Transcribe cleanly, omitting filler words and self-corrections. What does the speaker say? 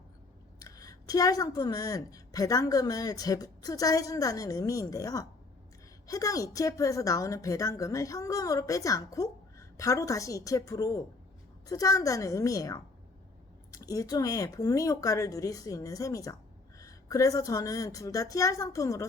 TR 상품은 배당금을 재투자해준다는 의미인데요. 해당 ETF에서 나오는 배당금을 현금으로 빼지 않고 바로 다시 ETF로 투자한다는 의미예요. 일종의 복리 효과를 누릴 수 있는 셈이죠. 그래서 저는 둘 다 TR 상품으로